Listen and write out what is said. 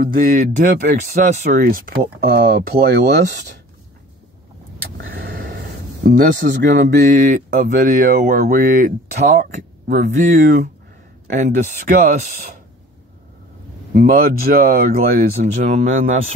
the Dip Accessories playlist. And this is going to be a video where we talk, review, and discuss Mudjug, ladies and gentlemen. That's